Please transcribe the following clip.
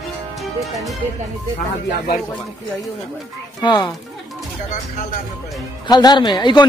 हाँ, खालधार में। ई कौन?